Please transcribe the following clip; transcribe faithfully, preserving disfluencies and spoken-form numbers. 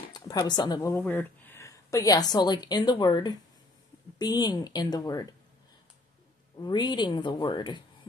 Probably sounded a little weird. But yeah, so like in the Word, being in the Word, reading the Word.